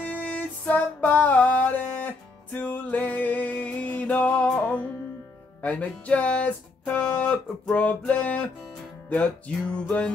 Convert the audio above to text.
Somebody to lean on. I might just have a problem that you and